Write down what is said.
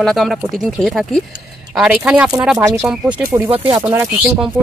কলা তো আমরা প্রতিদিন খেয়ে থাকি। আর এখানে আপনারা ভার্মি কম্পোস্টের পরিবর্তে আপনারা কিচেন কম্পোস্ট।